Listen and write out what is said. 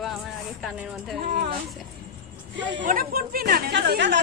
আমার আগে কানের মধ্যে আছে। ওটা ফুটবি না।